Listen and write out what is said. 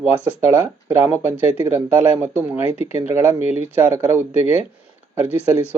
ವಾಸಸ್ಥಳ, ಗ್ರಾಮ ಪಂಚಾಯಿತಿ ಗ್ರಂಥಾಲಯ ಮತ್ತು ಮಾಹಿತಿ ಕೇಂದ್ರಗಳ ಮೇಲ್ವಿಚಾರಕರ ಹುದ್ದೆಗೆ ಅರ್ಜಿ ಸಲ್ಲಿಸುವ.